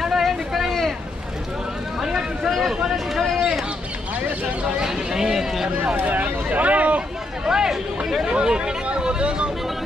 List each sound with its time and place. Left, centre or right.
0.0 s vehicle: centre
0.7 s boat: centre
2.0 s a sound: centre
4.7 s a sound: centre
6.2 s vehicle: right
7.4 s chatter: centre
8.8 s vehicle: right